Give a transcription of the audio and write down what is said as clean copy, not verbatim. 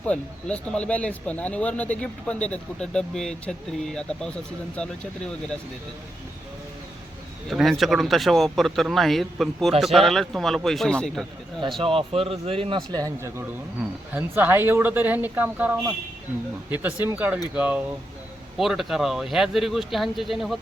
पण प्लस तुम्हाला बॅलन्स पण आणि वरनं ते गिफ्ट पण देतात, कुठं डब्बे, छत्री, आता पावसाचा सीझन चालू आहे, छत्री वगैरे असं देतात. तर ह्यांच्याकडून तशा ऑफर तर नाहीत, पण पोर्ट करायलाच तुम्हाला पैसे मागतात. पैसे मागतात, हा. तशा ऑफर जरी नसल्या ह्यांच्याकडून, ह्यांचं हाय एवढं तरी ह्यांनी काम करावं ना. हे तर सिम कार्ड विकावं, पोर्ट करावं, ह्या जरी गोष्टी ह्यांच्याच्याने होत.